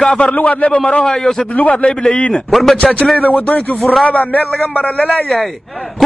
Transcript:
Afar lugaad leba maroha iyo sad lugaad leyba leeyiina. War bajaajlayda waddooyinkii furaabaa meel laga mara laleeyahay.